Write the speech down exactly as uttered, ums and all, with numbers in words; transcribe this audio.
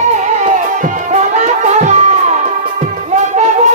কলা কলা লোকে।